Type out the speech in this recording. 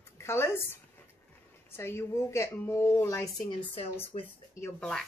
colours. So you will get more lacing and cells with your black.